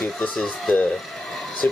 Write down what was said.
This is the Super.